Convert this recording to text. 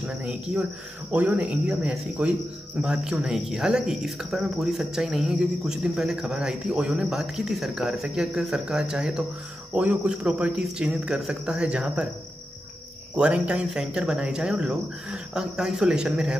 नहीं की और ओयो ने इंडिया में ऐसी कोई बात क्यों नहीं की। हालांकि इस खबर में पूरी सच्चाई नहीं है, क्योंकि कुछ दिन पहले खबर आई थी, ओयो ने बात की थी सरकार से कि अगर सरकार चाहे तो ओयो कुछ प्रॉपर्टीज़ चिन्हित कर सकता है जहां पर क्वारंटाइन सेंटर बनाए जाएं और लोग आइसोलेशन में रह।